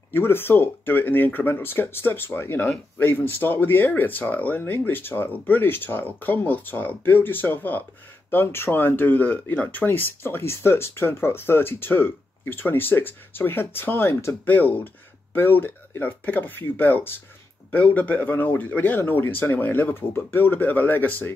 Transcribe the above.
You would have thought, do it in the incremental steps way, you know, even start with the area title and the English title, British title, Commonwealth title, build yourself up. Don't try and do the, you know, 20, it's not like he's turned pro at 32. He was 26. So he had time to build, you know, pick up a few belts, build a bit of an audience. Well, he had an audience anyway in Liverpool, but build a bit of a legacy.